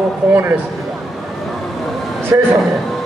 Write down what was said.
공언을 했습니다. 세상에.